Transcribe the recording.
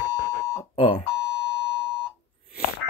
Oh.